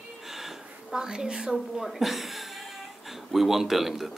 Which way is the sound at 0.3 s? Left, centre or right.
Centre.